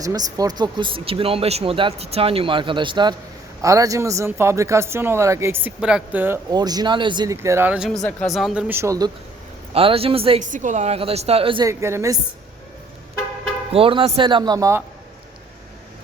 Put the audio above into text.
Aracımız Ford Focus 2015 model Titanium arkadaşlar. Aracımızın fabrikasyon olarak eksik bıraktığı orijinal özellikleri aracımıza kazandırmış olduk. Aracımızda eksik olan arkadaşlar özelliklerimiz korna selamlama,